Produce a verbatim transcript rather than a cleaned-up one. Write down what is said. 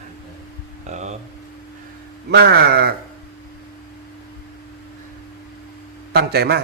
เออ มา ตั้งใจมา